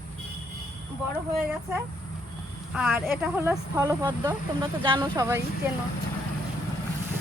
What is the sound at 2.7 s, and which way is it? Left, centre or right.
Speech, centre.